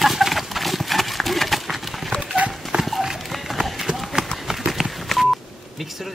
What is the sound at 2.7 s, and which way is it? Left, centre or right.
Clip-clop, right.